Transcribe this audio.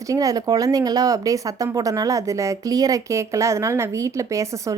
அதில் குழந்தைங்கள்லாம் அப்படியே சத்தம் போட்டனால அதில் கிளியராக கேட்கல. அதனால நான் வீட்டில் பேச சொல்லி.